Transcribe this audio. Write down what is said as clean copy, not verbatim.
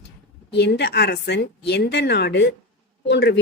எந்த அரசன், எந்த நாடு போன்ற.